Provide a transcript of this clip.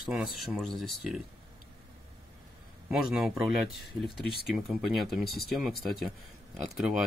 Что у нас еще можно здесь стереть? Можно управлять электрическими компонентами системы, кстати, открывать.